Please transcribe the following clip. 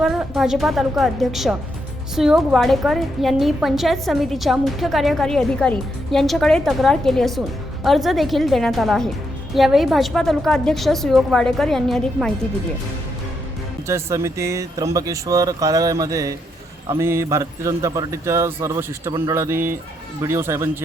भाजपा तालुका अध्यक्ष सुयोग वाडेकर यांनी पंचायत समितीच्या मुख्य कार्यकारी अधिकारी यांच्याकडे तक्रार केली असून अर्ज देखील देण्यात आला आहे. यावेळी भाजपा तालुका अध्यक्ष सुयोग वाडेकर यांनी अधिक माहिती दिली आहे. पंचायत समिती त्र्यंबकेश्वर कार्यालयामध्ये आम्ही भारतीय जनता पार्टीच्या सर्व शिष्टमंडळांनी BDO साहेबांची.